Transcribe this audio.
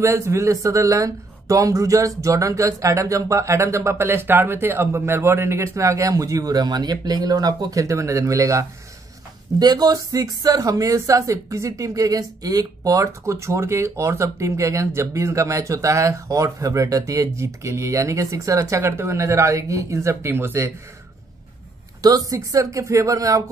Wells, Will Sutherland, Tom Rogers, Jordan Cox, Adam Zampa. Adam Zampa पहले star में थे, अब मेलबोर्न रेनेगेड्स में आ गया है। मुजीबुर रहमान, ये प्लेइंग 11 आपको खेलते हुए नजर मिलेगा। देखो सिक्सर हमेशा से किसी टीम के अगेंस्ट, एक पर्थ को छोड़ के और सब टीम के अगेंस्ट जब भी इनका मैच होता है हॉट फेवरेट रहती है जीत के लिए, यानी कि सिक्सर अच्छा करते हुए नजर आएगी इन सब टीमों से। तो सिक्सर के फेवर में आपको।